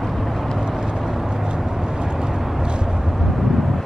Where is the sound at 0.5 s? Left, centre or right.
Centre.